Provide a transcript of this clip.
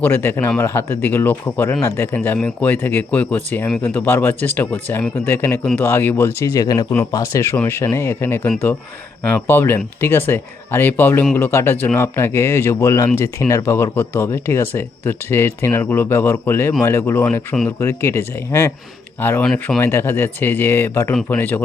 করে দেখেন, আমার হাতের দিকে লক্ষ্য করেন আর দেখেন যে আমি কই থেকে কই করছি। আমি কিন্তু বারবার চেষ্টা করছি। আমি কিন্তু এখানে কিন্তু আগে বলছি যে এখানে কোনো পাসের সমস্যা নেই, এখানে কিন্তু প্রবলেম, ঠিক আছে। আর এই প্রবলেমগুলো কাটার জন্য আপনাকে ওই যে বললাম যে থিনার ব্যবহার করতে হবে, ঠিক আছে। তো সেই থিনারগুলো ব্যবহার করলে ময়লাগুলো অনেক সুন্দর করে কেটে যায়, হ্যাঁ। আর অনেক সময় দেখা যাচ্ছে যে বাটন ফোনে যখন